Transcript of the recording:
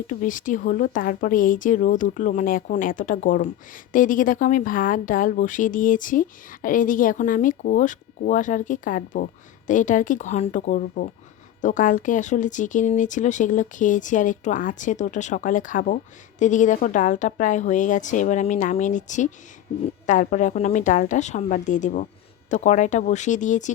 একটু বৃষ্টি হলো, তারপরে এই যে রোদ উঠলো, মানে এখন এতটা গরম। তো এদিকে দেখো আমি ভাত ডাল বসিয়ে দিয়েছি, আর এদিকে এখন আমি কুয়াশ আর কি কাটবো, তো এটা আর কি ঘন্ট করব। তো কালকে আসলে চিকেন এনেছিল, সেগুলো খেয়েছি, আর একটু আছে, তো ওটা সকালে খাবো। তো এদিকে দেখো ডালটা প্রায় হয়ে গেছে, এবার আমি নামিয়ে নিচ্ছি। তারপরে এখন আমি ডালটা সম্বার দিয়ে দেবো। তো কড়াইটা বসিয়ে দিয়েছি।